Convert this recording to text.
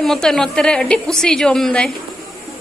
ᱢᱚᱛᱚ ᱱᱚᱛᱮ ᱨᱮ ᱟᱹᱰᱤ ᱠᱩᱥᱤ ᱡᱚᱢ ᱫᱟᱭ᱾